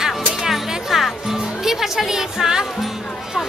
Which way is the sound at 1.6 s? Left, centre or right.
Centre.